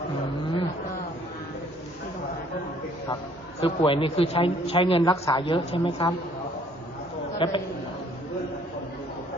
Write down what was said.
อืม ก็มาที่โรงพยาบาล ครับ คือป่วยนี่คือใช้เงินรักษาเยอะใช่ไหมครับ ก็เลย